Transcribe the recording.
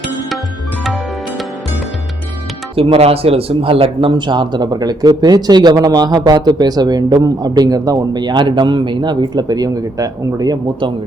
சிம்ம ராசி அல்லது சிம்ம லக்னம் சார்ந்த நபர்களுக்கு பேச்சை கவனமாக பார்த்து பேச வேண்டும் அப்படிங்கிறது தான் உண்மை. யாரிடம்? மெயினாக வீட்டில் பெரியவங்க கிட்ட, உங்களுடைய மூத்தவங்க.